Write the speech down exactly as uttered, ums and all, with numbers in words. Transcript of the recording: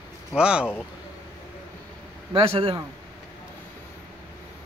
Wow. मैं सदे हाँ।